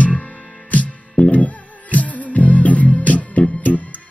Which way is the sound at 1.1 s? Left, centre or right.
Left.